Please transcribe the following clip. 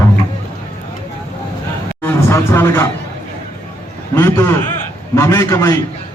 5 సంవత్సరాలుగా మీతో మమేకమై.